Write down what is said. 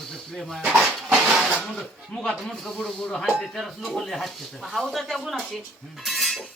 प्रेम आहे. मुगात मुंडकं बुडू बुडू हाणते, त्यालाच लोक लय हातचे. हाऊ तर त्या गुणाची.